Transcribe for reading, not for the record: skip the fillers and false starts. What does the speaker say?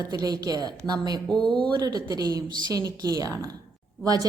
ത്തിലേക്ക് നമ്മെ ഓരോരുത്തരെയും ക്ഷണിക്കുകയാണ്.